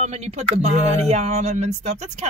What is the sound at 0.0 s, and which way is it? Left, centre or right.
Speech, right.